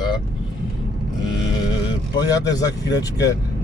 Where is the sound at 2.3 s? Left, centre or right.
Centre.